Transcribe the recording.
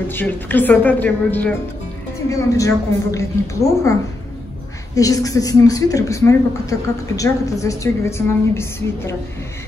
Жертв. Красота требует жертв. Этим белым пиджаком выглядит неплохо. Я сейчас, кстати, сниму свитер и посмотрю, как пиджак этот застегивается на мне без свитера.